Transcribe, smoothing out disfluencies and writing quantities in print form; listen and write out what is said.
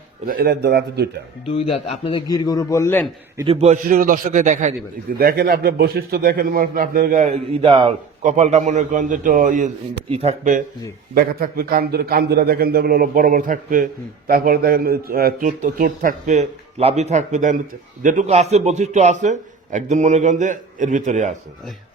এরা রাতে দুইটা। দুই দাঁত। আপনাদের গির গরু বললেন, একটু বৈশিষ্ট্যগুলো দর্শককে দেখাই দিবেন। একটু দেখেন আপনার বৈশিষ্ট্য দেখেন, মানে আপনার ইডা কপালটা মনে করেন যে একটু ই থাকবে, বেঁকা থাকবে, কান ধরে দেখেন দেখবেন হলো বড় বড় থাকবে, তারপরে দেখেন চোট চোট থাকবে, লাভি থাকবে, দেখেন যেটুকু আছে বৈশিষ্ট্য আছে একদম মনে করেন যে এর ভিতরে আছে।